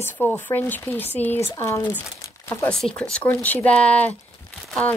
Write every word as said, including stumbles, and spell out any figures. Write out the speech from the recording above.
Four fringe pieces, and I've got a secret scrunchie there, and